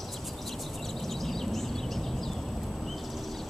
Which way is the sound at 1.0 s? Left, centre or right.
Centre.